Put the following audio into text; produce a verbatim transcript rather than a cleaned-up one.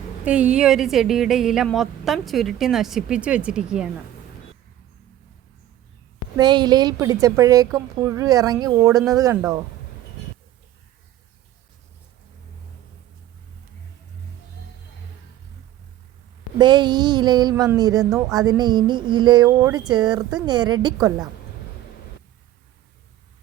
ഈ ഒരു ചെടിയുടെ ഇല മൊത്തം ചുരുട്ടി നശിപ്പിച്ച് വെച്ചിരിക്കുകയാണ്. ദേ ഇലയിൽ പിടിച്ചപ്പോഴേക്കും പുഴു ഇറങ്ങി ഓടുന്നത് കണ്ടോ? ദേ ഈ ഇലയിൽ വന്നിരുന്നു. അതിനെ ഇനി ഇലയോട് ചേർത്ത് ഞെരടിക്കൊല്ലാം.